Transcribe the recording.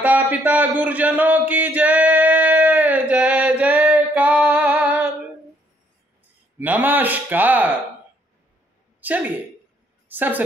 माता पिता गुरुजनों की जय जय जयकार। नमस्कार। चलिए सबसे।